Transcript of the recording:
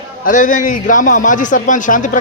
అదేవిధంగా ఈ గ్రామ మాజీ సర్పంచ్ శాంతి.